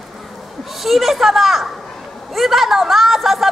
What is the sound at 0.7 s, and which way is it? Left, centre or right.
Speech, centre.